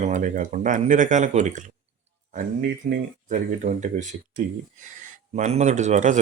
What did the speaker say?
కాకుండా అన్ని రకాల కోరికలు అన్నిటినీ జరిగేటువంటి ఒక శక్తి మన్మధుడి ద్వారా.